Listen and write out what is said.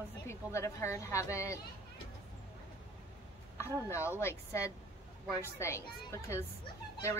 Of the people that have heard haven't, I don't know, like said worse things, because there